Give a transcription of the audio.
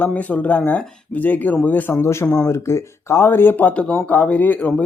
எல்லாமே சொல்கிறாங்க. விஜய்க்கு ரொம்பவே சந்தோஷமாகவும் இருக்குது. காவேரியை பார்த்ததும் காவேரி ரொம்ப.